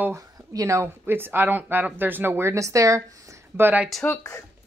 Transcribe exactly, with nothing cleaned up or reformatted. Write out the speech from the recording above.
You know, it's, I don't, I don't, there's no weirdness there. But I took